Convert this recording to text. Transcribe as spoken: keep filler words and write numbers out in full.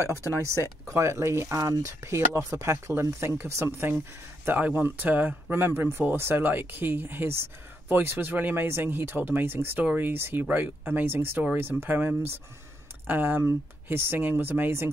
Quite often I sit quietly and peel off a petal and think of something that I want to remember him for. So like he, his voice was really amazing. He told amazing stories. He wrote amazing stories and poems. Um, his singing was amazing.